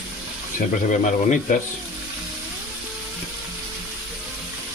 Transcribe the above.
Sempre se ven máis bonitas.